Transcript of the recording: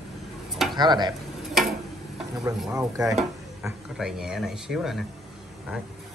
Còn khá là đẹp, nóc lưng quá ok. Có trầy nhẹ này xíu này nè. Đấy.